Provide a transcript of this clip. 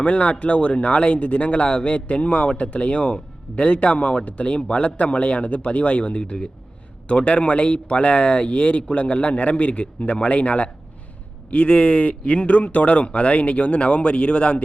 தமிழ்நாட்டில் ஒரு 4-5 தினங்களாகவே தென் மாவட்டத்திலையும் டெல்டா மாவட்டத்திலையும் பலத்த மழையானது பதிவாகி வந்துக்கிட்டு இருக்கு. தொடர் மழை, பல ஏரி குளங்கள்லாம் நிரம்பியிருக்கு இந்த மழையினால். இது இன்றும் தொடரும். அதாவது இன்றைக்கி வந்து நவம்பர் 20ஆம்.